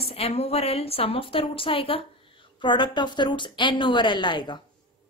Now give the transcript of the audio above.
M over L sum of the roots आएगा, product of the roots n over L आएगा।